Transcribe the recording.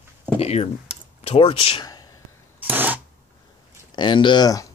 Get your torch and